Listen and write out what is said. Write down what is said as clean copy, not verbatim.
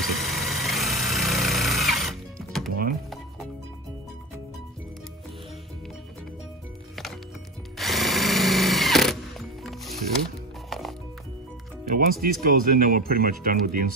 One. Two. And once these goes in, then we're pretty much done with the